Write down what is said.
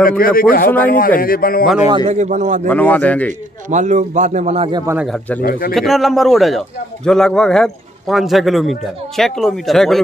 कोई सुनाई नहीं करी, बनवा देंगे, बनवा देंगे, बनवा देंगे। मान लो बाद में बना के अपना घर चले गए। कितना लंबा रोड है जो? जो लगभग है 5-6 किलोमीटर। 6 किलोमीटर। 6।